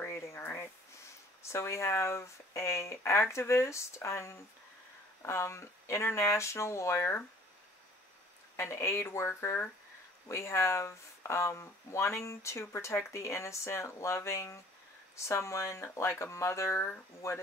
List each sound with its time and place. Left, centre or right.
0.0 s a sound: left
1.4 s speech: left
8.5 s speech: left